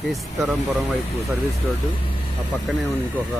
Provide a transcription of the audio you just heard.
సీతారాంపురం వైపు service road, ఆ పక్కనే ఉన్న ఇంకొక